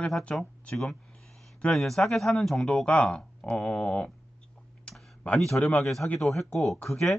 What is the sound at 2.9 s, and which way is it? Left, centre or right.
Speech, centre.